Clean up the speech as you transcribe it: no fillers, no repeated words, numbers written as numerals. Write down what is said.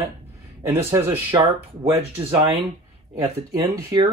And this has a sharp wedge design at the end here.